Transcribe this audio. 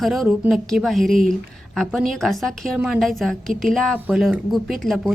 खरं रूप नक्की बाहेर येईल. आपण एक असा खेळ मांडायचा की तिला आपलं गुपित लपवता.